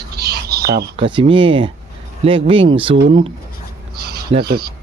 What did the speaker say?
ครับ ก็สิมีเลขวิ่ง 0 แล้วก็